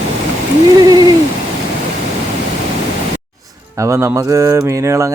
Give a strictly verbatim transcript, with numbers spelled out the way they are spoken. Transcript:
അപ്പം നമുക്ക് മീനുകൾ.